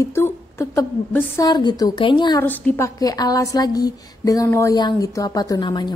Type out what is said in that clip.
Itu tetap besar gitu. Kayaknya harus dipakai alas lagi dengan loyang gitu, apa tuh namanya.